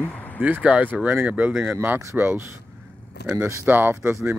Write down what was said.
These guys are renting a building at Maxwell's, and the staff doesn't even